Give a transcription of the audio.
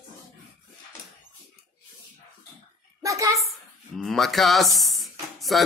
Makas. Makas. Sen